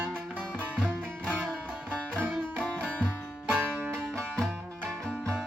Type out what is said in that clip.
(no speech)